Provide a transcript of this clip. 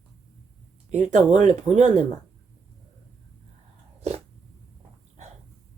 일단 원래 본연의 맛.